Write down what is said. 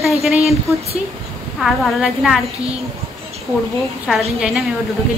এখানেই এন্ড করছি, আর ভালো লাগছে না, আর কি করবো সারাদিন জানি না। আমি এবার ডোডোকে।